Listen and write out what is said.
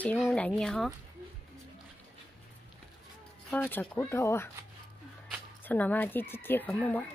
Chị không đại nhà hả? Thôi chả cút thôi. Sao nó mà chi chi chi có mà.